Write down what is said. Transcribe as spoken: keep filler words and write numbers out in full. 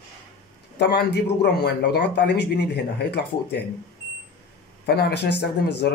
طبعا دي program واحد، لو ضغطت عليه مش بينقل هنا، هيطلع فوق تاني. فأنا علشان استخدم الزرار.